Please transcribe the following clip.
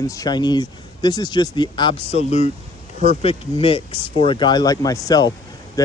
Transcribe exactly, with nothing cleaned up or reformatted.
Chinese. This is just the absolute perfect mix for a guy like myself.